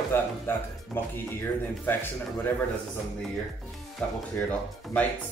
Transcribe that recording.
That mucky ear, the infection or whatever it is is in the ear, that will clear it up. Mites.